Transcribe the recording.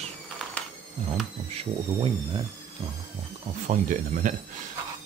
Hang on, I'm short of a wing now. Oh, I'll find it in a minute.